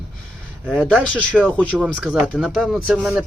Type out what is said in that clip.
Далі, що я хочу вам сказати, напевно, це в мене.